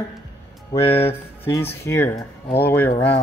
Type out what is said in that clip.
With these here all the way around.